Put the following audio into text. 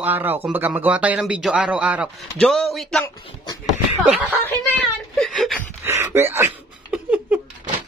Araw. Kumbaga, magawa tayo ng video araw-araw. Joe, wait lang! Akin na yan! Wait.